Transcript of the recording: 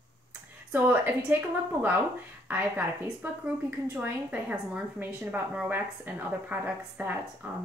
So if you take a look below, I've got a Facebook group you can join that has more information about Norwex and other products that